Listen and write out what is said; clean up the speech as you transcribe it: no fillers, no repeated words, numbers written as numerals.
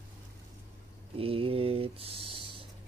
It's